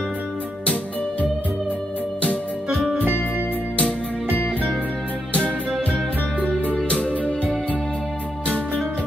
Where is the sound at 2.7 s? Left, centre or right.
Right.